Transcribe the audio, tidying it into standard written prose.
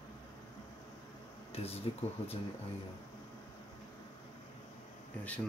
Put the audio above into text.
To jest zwykłe chodzenie, a ja. Ja się